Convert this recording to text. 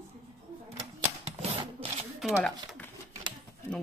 Voilà.